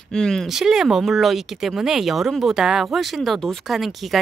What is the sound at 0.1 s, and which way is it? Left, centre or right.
Speech, centre.